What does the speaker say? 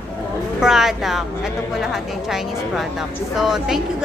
product. Ito po lahat yung Chinese product. So, thank you.